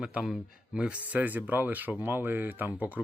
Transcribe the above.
Там ми все зібрали, що мали там по.